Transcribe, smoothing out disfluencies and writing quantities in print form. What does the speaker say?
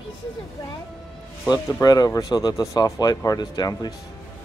Pieces of bread. Flip the bread over so that the soft white part is down, please.